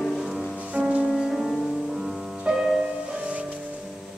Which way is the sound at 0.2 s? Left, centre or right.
Centre.